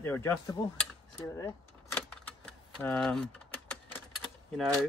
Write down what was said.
They're adjustable, see that there? You know,